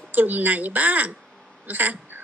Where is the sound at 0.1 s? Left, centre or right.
Right.